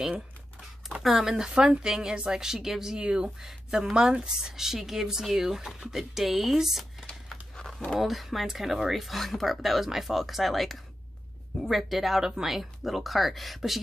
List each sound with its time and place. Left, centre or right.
1.0 s speech: centre
3.0 s speech: right
3.3 s speech: centre